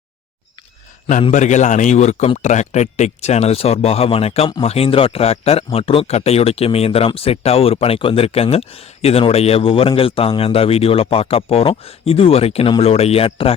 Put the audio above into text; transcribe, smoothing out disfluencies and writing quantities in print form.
நண்பர்கள் அனைவருக்கும் tractor tech channel சார்பாக வணக்கம். மஹிந்திரா டிராக்டர் மற்றும் கட்டையுடைக்கும் இயந்திரம் செட்டாக விற்பனைக்கு வந்திருக்காங்க. இதனுடைய விவரங்கள் தாங்க அந்த வீடியோவில் பார்க்க போகிறோம். இது வரைக்கும் நம்மளுடைய